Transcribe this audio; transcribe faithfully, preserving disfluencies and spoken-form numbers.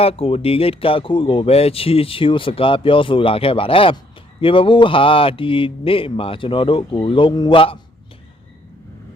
ကိုဒီလိတ်ကအခုလိုပဲချီးကျူးစကားပြောဆိုလာခဲ့ပါတယ်။လီဗာပူးဟာဒီနေ့မှာကျွန်တော်တို့ကိုလုံးဝ။